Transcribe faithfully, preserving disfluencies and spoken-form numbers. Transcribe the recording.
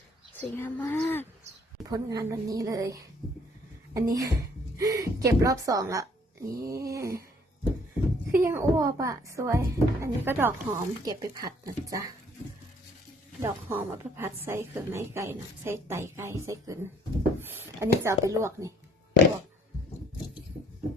สวยงามมาก ผลงานวันนี้เลย อันนี้ เก็บรอบสองละ นี่ คือยังอวบอะสวย อันนี้ก็ดอกหอมเก็บไปผัดนะจ๊ะ ดอกหอมเอาไปผัดใส่เครื่องในไก่นะใส่ไตไก่ใส่กึน อันนี้จะเอาไปลวกนี่ ลวก